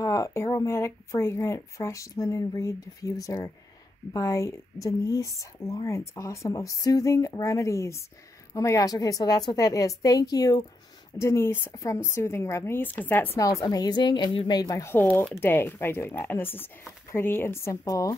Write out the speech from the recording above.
Aromatic Fragrant Fresh Linen Reed Diffuser by Denise Lawrence. Awesome. Of Soothing Remedies. Oh my gosh. Okay, so that's what that is. Thank you, Denise from Soothing Remedies, because that smells amazing and you made my whole day by doing that. And this is pretty and simple.